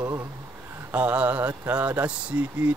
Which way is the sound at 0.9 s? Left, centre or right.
Centre.